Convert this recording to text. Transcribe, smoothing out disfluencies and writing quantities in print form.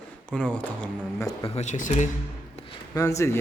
Qonaq otağından mətbəxə keçirik. Mənzil.